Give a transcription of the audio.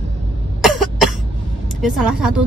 Ya salah satu.